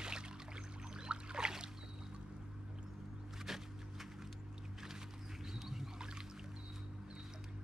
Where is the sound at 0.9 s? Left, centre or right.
Centre.